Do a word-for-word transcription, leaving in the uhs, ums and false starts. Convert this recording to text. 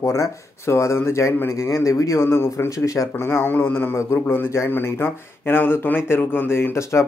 போடுறேன். ஸோ அதை வந்து ஜாயின் பண்ணிக்கோங்க. இந்த வீடியோ வந்து உங்கள் ஃப்ரெண்ட்ஸுக்கு ஷேர் பண்ணுங்கள். அவங்களும் வந்து நம்ம குரூப்பில் வந்து ஜாயின் பண்ணிக்கிட்டோம். ஏன்னா வந்து துணைத் தேர்வுக்கு வந்து இன்ட்ரெஸ்ட்டாக.